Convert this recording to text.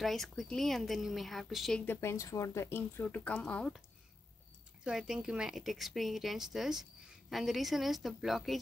dries quickly and then you may have to shake the pens for the inkflow to come out. So I think you might experience this, and the reason is the blockage